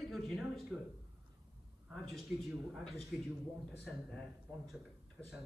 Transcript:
Good, you know it's good. I've just given you 1% there, 1%.